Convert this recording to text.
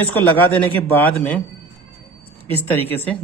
इसको लगा देने के बाद में इस तरीके से।